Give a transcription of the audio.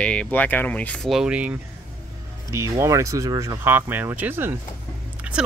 A Black Adam when he's floating. The Walmart exclusive version of Hawkman, which isn't, it's an